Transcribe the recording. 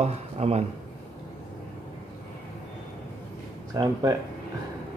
Aman. Sampai.